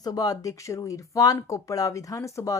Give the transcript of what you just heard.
ಅಧ್ಯಕ್ಷರು ಇರ್ಫಾನ್, ಕೊಪ್ಪಳ ವಿಧಾನಸಭಾ.